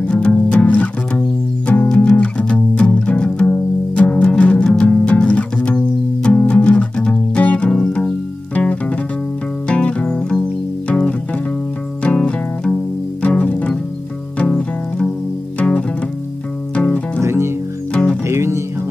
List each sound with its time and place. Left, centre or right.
0.0 s music: centre
16.7 s music: centre
17.2 s music: right